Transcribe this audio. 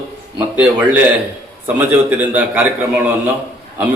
ಮತ್ತೆ ಒಳ್ಳೆ ಸಮಾಜ ವತಿಯಿಂದ ಕಾರ್ಯಕ್ರಮಗಳನ್ನು.